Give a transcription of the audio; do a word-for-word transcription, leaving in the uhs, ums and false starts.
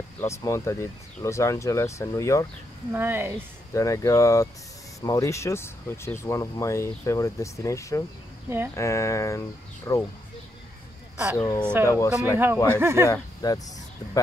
Last month I did Los Angeles and New York. Nice. Then I got Mauritius, which is one of my favorite destinations, Yeah. and Rome. Ah, so So, that was like coming home. Quite, yeah, that's the best.